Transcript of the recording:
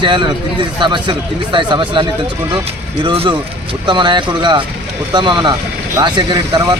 విషయాలను, కింది సమస్యలు, కింది స్థాయి సమస్యలన్నీ తెలుసుకుంటూ ఈరోజు ఉత్తమ నాయకుడుగా, ఉత్తమ మన రాజశేఖర రెడ్డి తర్వాత.